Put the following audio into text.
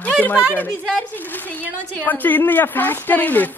പക്ഷെ ഇന്ന് ഞാൻ ഫാക്ടറിയിലെ.